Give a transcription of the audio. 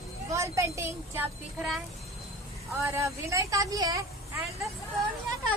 Wall painting जो आप दिख रहा है, और विनय का भी है एंड सोनिया का।